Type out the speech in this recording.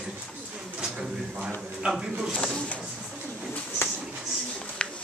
And people.